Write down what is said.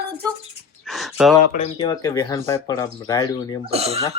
તો હવે આપણે એમ કહેવાય કે વિહાનભાઈ પણ આમ રાયડું ને એમ બધું.